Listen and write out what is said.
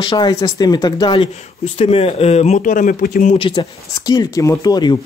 Соглашається з тим і так далі, з тими моторами потім мучиться. Скільки моторів.